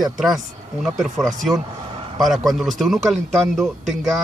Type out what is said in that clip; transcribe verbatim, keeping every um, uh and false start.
De atrás, una perforación para cuando lo esté uno calentando tenga.